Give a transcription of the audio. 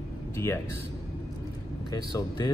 dx. Okay, so this